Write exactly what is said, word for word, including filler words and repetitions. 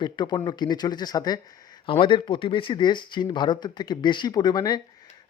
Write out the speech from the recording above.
পেট্রোপণ্য কিনে চলেছে। সাথে আমাদের প্রতিবেশী দেশ চীন ভারতের থেকে বেশি পরিমাণে।